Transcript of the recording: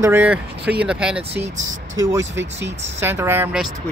In the rear, 3 independent seats, 2 Isofix seats, centre armrest with